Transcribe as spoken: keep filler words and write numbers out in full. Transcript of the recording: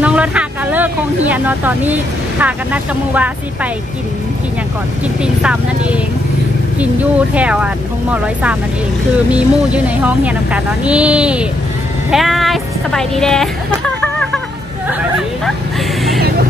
น้องรถหากันเลิกคงเฮียนเนาะตอนนี้พากันนัดกับมูวาสิไปกินกินอย่างก่อนกินตีนตำนั่นเอง กินอยู่แถวอันห้องหมอร้อยสามนั่นเอง คือมีหมู่อยู่ในห้องเฮียนนำกันเนาะนี่ เฮ้ยสบายดีแด้ สบายดี